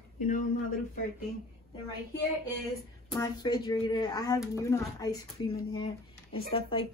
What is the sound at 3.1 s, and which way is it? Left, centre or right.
A woman's voice, centre.